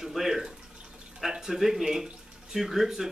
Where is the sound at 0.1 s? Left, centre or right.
Centre.